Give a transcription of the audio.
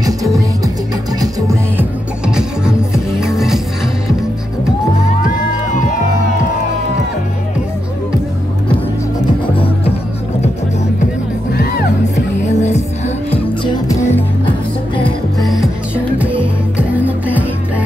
Get away, get away. I'm fearless. I'm fearless. 두려움 없어, baby. 준비된 baby.